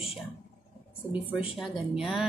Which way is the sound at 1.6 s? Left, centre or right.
Centre.